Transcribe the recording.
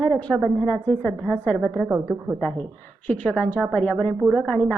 रक्षाबंधनाचे सध्या सर्वत्र कौतुक होत आहे. शिक्षकांच्या पर्यावरणपूरक आणि